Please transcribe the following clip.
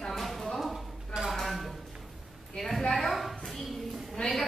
Estamos todos trabajando. ¿Queda claro? Sí. No hay que